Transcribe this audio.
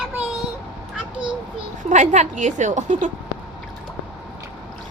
পানিত আটকে গেছে ও।